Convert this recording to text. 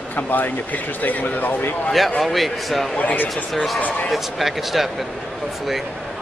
Come by and get pictures taken with it all week? Yeah, all week. So we'll be here till Thursday. It's packaged up and hopefully.